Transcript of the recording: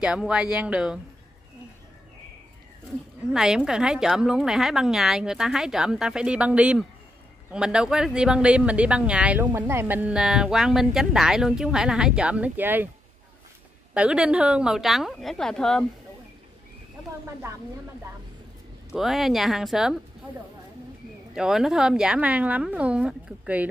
Trộm qua gian đường. Này không cần hái trộm luôn, này hái ban ngày, người ta hái trộm người ta phải đi ban đêm. Còn mình đâu có đi ban đêm, mình đi ban ngày luôn. Mình này mình quang minh chánh đại luôn chứ không phải là hái trộm nữa chị. Tử đinh hương màu trắng rất là thơm. Cảm ơn madam nha, madam. Của nhà hàng xóm. Trời ơi, nó thơm dã man lắm luôn, cực kỳ.